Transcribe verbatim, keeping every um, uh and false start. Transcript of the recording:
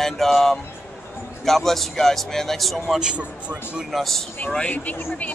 And um, God bless you guys, man. Thanks so much for, for including us. All right? Thank you for being.